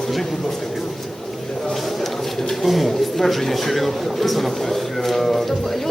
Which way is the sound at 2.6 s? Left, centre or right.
Centre.